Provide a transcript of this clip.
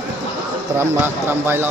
ត្រាំបាទត្រាំវាយល្អ។